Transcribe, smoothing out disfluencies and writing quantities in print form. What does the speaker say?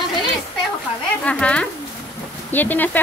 Espejo para ver. Ajá. Ya tiene espejo.